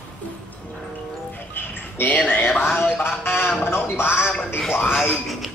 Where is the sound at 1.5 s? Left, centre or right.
Left.